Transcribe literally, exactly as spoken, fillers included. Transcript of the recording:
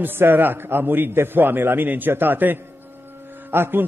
Sărac a murit de foame la mine în cetate, atunci